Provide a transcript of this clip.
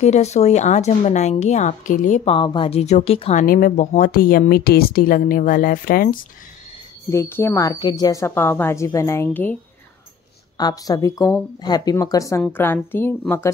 की रसोई। आज हम बनाएंगे आपके लिए पाव भाजी, जो कि खाने में बहुत ही यम्मी टेस्टी लगने वाला है। फ्रेंड्स देखिए, मार्केट जैसा पाव भाजी बनाएंगे। आप सभी को हैप्पी मकर संक्रांति। मकर।